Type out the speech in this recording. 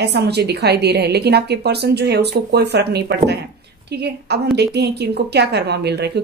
ऐसा मुझे दिखाई दे रहा है। लेकिन आपके पर्सन जो है उसको कोई फर्क नहीं पड़ता है, ठीक है। अब हम देखते हैं कि उनको क्या कर्मा मिल रहा है।